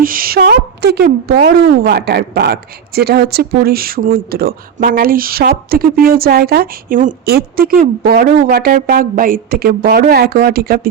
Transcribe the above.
সব থেকে বড় ওয়াটার পার্ক, যেটা হচ্ছে পুরীর সমুদ্র, বাঙালির সব থেকে প্রিয় জায়গা। এবং এর থেকে বড় ওয়াটার পার্ক বা এর থেকে বড় অ্যাকোয়াটিকা।